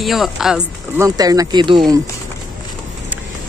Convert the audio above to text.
As lanternas aqui do...